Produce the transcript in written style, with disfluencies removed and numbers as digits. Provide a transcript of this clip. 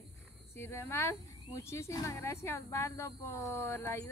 Sirve más. Muchísimas gracias, Osvaldo, por la ayuda.